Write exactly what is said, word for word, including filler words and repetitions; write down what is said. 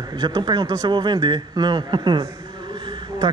Já estão perguntando se eu vou vender. Não. Tá.